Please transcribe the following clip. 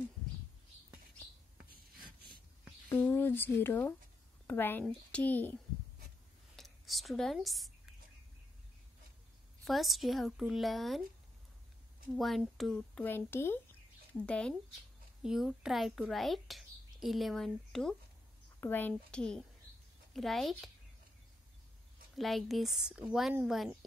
2 0 20. Students, first you have to learn 1 to 20, then you try to write 11 to 20. Right? Like this, 1 1.